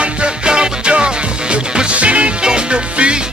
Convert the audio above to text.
To have a job to put shoes on your feet.